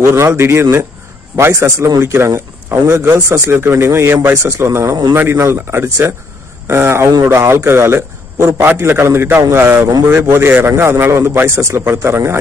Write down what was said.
ஒரு நாள் திடீர்னு பாய்ஸ் ஹாஸ்டல்ல முழிக்கிறாங்க. அவங்க கேர்ள்ஸ் ஹாஸ்டல் இருக்க வேண்டியவங்க ஏன் பாய்ஸ் ஹாஸ்டல் வந்தாங்கன்னா, முன்னாடி நாள் அடிச்ச அவங்களோட ஆல்கஹால் ஒரு பார்ட்டியில கலந்துக்கிட்டு அவங்க ரொம்பவே போதையாயிறாங்க. அதனால வந்து பாய்ஸ் ஹாஸ்டல்ல படுத்தாராங்க.